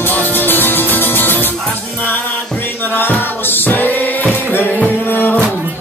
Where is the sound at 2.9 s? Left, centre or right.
Left.